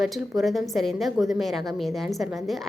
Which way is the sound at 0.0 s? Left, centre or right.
Centre.